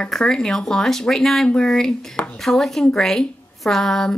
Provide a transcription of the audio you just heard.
Our current nail polish. Right now I'm wearing Pelican Gray from